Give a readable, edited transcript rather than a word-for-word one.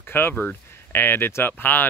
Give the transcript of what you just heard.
Covered, and it's up high.